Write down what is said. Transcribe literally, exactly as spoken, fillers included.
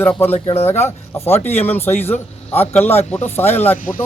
ಅಂತ ಕೇಳಿದಾಗ forty M M size ಆ ಕಲ್ಲು ಹಾಕ್ಬಿಟ್ಟು, ಸಾಯಲ್ ಹಾಕ್ಬಿಟ್ಟು.